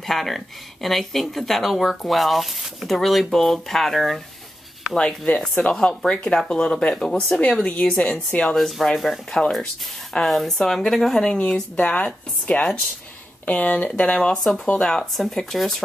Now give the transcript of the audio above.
Pattern. And I think that that'll work well with a really bold pattern like this. It'll help break it up a little bit, but we'll still be able to use it and see all those vibrant colors. So I'm going to go ahead and use that sketch, and then I've also pulled out some pictures.